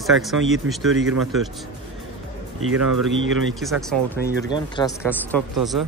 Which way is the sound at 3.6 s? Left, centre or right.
Centre.